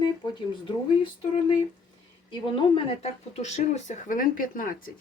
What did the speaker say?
Потім з другої сторони. І воно в мене так потушилося хвилин 15.